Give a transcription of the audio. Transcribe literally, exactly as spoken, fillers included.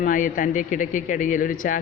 തന്റെ കിടക്കയ്ക്കടിയിൽ ഒരു ചാക്ക്.